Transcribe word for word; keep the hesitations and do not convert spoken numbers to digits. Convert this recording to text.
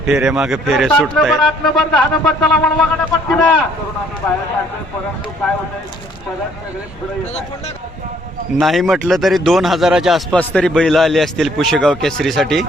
फेरे मागे फेरे सुटतायत. आठ नंबर, दहा नंबर, चला वळवा गाड्या पटकीना. करून आम्ही बाहेर काढतोय, परंतु काय होतंय, परत सगळे पुढे येत आहेत. नाही म्हटलं तरी दोन हजाराच्या आसपास तरी बैल आले असतील पुसेगाव केसरीसाठी.